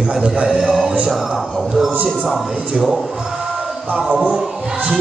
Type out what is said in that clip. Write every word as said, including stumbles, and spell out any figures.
派的代表向大头坡献上美酒，大头坡。